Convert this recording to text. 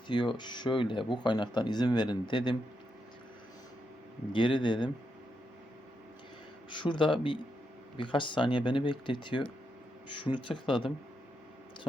İstiyor. Şöyle bu kaynaktan izin verin dedim. Geri dedim. Şurada birkaç saniye beni bekletiyor. Şunu tıkladım.